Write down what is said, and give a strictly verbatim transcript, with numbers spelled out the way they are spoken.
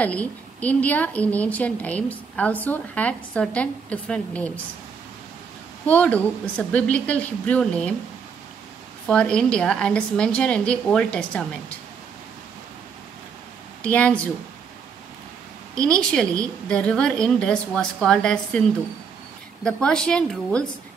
India in ancient times also had certain different names. Hodu is a biblical Hebrew name for India and is mentioned in the Old Testament. Tianzhu. Initially, the river Indus was called as Sindhu. The Persian rules